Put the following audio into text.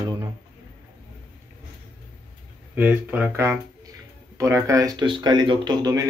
Uno. ¿Ves? Por acá. Por acá esto es calle Doctor Domènech.